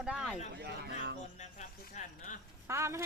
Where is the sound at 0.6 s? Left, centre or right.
Right.